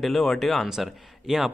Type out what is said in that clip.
what your answer.